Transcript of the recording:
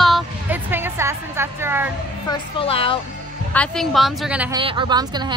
It's Pink Assassins after our first full out. I think bombs are gonna hit. Our bomb's gonna hit.